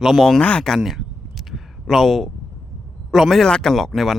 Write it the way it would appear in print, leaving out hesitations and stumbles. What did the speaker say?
เรามองหน้ากันเนี่ย เราไม่ได้รักกันหรอกในวัน